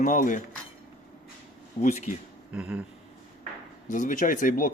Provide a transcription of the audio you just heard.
Канали вузькі. Зазвичай цей блок.